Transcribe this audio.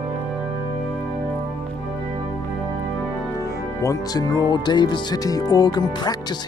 Once in Royal David City Organ Practice.